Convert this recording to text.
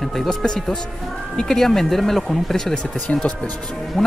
82 pesitos y querían vendérmelo con un precio de 700 pesos. Una